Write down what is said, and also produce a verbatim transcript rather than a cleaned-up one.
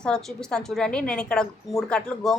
చూపిస్తాను చూడండి. నేను ఇక్కడ మూడు కట్టలు గోంగూర.